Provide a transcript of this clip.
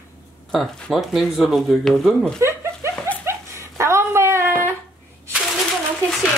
Heh, bak ne güzel oluyor, gördün mü? Tamam mı? Şimdi bunu kaşığı.